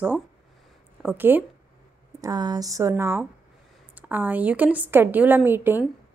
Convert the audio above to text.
Okay, so now you can schedule a meeting.